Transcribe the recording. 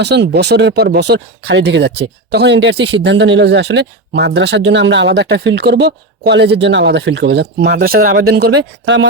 বছরের পর বছর খালি থেকে যাচ্ছে। তখন এনটিআরসি সিদ্ধান্ত নিল যে আসলে মাদ্রাসার জন্য আমরা আলাদা একটা ফিল্ড করব, কলেজের জন্য আলাদা ফিল্ড করবো। মাদ্রাসা যারা আবেদন করবে তারা।